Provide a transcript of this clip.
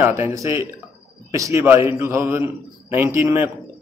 आते हैं। जैसे पिछली बार 2019 में।